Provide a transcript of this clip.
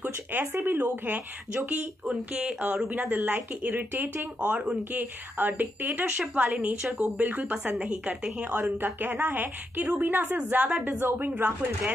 कुछ ऐसे भी लोग हैं जो कि उनके रुबीना दिलैक के इरिटेटिंग और उनके डिक्टेटरशिप वाले नेचर को बिल्कुल पसंद नहीं करते हैं और उनका कहना है कि रुबीना से ज़्यादा डिजर्विंग राहुल वैद्य।